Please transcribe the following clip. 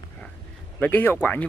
Với cái hiệu quả như.